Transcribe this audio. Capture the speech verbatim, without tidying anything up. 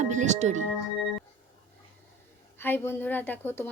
Village story. High বন্ধুরা, দেখো তোমার।